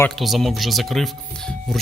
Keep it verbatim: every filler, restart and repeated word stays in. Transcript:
Факту замок вже закрив.